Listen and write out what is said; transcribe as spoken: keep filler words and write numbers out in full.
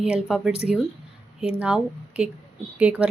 हे अल्फाबेट्स घेऊन हे नाव केक केकवर.